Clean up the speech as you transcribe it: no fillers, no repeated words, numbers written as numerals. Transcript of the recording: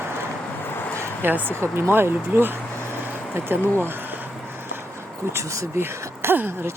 Я вас всіх обнімаю, люблю. Натягнула кучу собі речей.